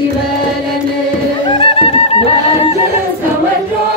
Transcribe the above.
ይበለን ወልድ ተወልዶ።